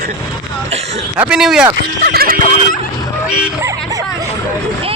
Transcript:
Happy new year.